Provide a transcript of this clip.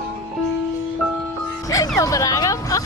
បារាំង។